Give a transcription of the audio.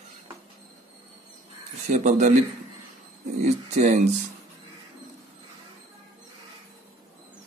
Shape of the lip is changed.